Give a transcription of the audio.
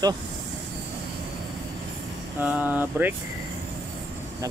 Ito. Brake.